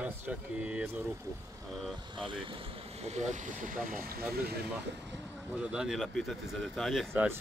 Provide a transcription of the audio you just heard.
Danas čak i jednu ruku, ali obratite se tamo nadležnima, možda Daniela pitati za detalje. Sad.